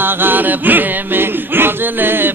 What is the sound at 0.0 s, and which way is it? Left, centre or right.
Music, right.